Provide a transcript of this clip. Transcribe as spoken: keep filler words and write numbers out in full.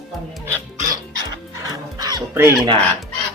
Supri na.